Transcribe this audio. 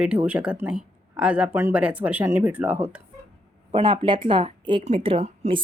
ठेवू शकत नाही. आज आपण बऱ्याच वर्षांनी भेटलो आहोत, पण आपल्यातला एक मित्र मिसिंग.